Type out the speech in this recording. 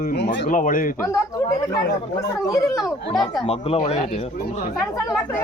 ಮಗ್ಲ ಹೊಳೆ ಐತೆ. ಒಂದ್ ಹೊತ್ತು ಊಟ ಇಲ್ಲ ಸರ್, ನೀರಿಲ್ಲ ನಮ್ಗೆ ಕುಡಿಯಾಕ. ಮಗ್ಲ ಹೊಳೆ ಐತೆ, ಸಮಸ್ಯೆ. ಸಣ್ಣ ಸಣ್ಣ ಮಕ್ಳು.